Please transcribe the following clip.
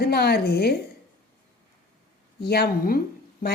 16 M.